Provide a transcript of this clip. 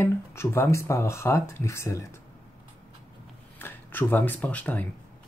תשובה מספר 1 נפסלת. תשובה מספר 2.